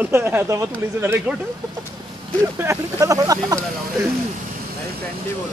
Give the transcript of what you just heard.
ऐसा मत please, very good. नहीं, फ्रेंडली बोला।